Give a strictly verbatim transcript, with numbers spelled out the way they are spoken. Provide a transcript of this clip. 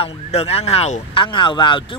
Đường An Hầu, An Hầu vào.